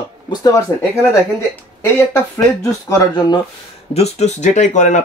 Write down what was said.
বুঝতে পারছেন? এখানে দেখেন যে এই একটা ফ্রেশ জুস করার জন্য, জুস টুস যেটাই করেন।